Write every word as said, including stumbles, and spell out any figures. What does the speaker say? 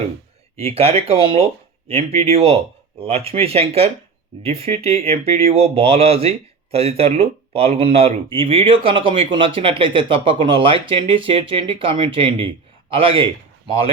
ఈ కార్యక్రమంలో MPDO Lakshmi Shankar, deputy MPDO Balaji తదితరులు పాల్గొన్నారు. ఈ వీడియో కనుక మీకు నచ్చినట్లయితే తప్పకుండా లైక్ చేయండి, షేర్ చేయండి, కామెంట్ చేయండి. అలాగే మా.